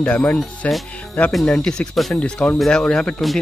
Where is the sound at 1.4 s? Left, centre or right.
Centre.